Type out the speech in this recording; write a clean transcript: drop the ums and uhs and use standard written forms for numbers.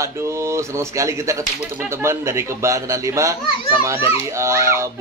Aduh, senang sekali kita ketemu teman-teman dari Kebantenan 5 sama dari.